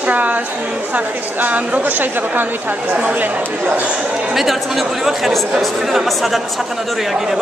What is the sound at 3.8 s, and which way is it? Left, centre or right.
Speech, centre.